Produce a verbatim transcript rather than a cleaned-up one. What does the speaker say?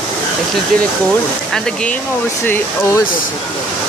It's literally cool. And the game obviously always.